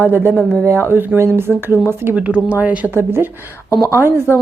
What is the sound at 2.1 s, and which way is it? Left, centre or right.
Speech, centre.